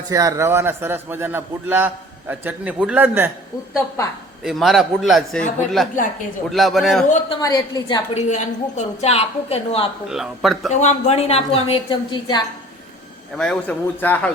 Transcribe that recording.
છે આ રવાના સરસ મજાના પુડલા, આ ચટણી પુડલા જ ને? ઉત્તપ્પા. એ મારા પુડલા જ છે, એ પુડલા. પુડલા કેજો. પુડલા બને. રોજ તમારે એટલી ચા પડી હોય અને હું કરું, ચા આપું કે ન આપું? પણ કે હું આમ ગણીને આપું, આમ એક ચમચી ચા? એમાં એવું છે, હું ચા હાવ.